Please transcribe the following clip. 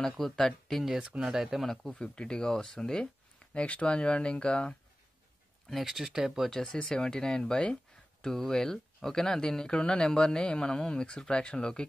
మనకు 13 చేసుకున్నట్టయితే మనకు 52గా వస్తుంది. నెక్స్ట్ వన్ చూడండి, ఇంకా నెక్స్ట్ స్టెప్ వచ్చేసి 79/12. ఓకేనా, దీన్ని ఇక్కడ ఉన్న నెంబర్ని మనము మిక్స్డ్ ఫ్రాక్షన్లోకి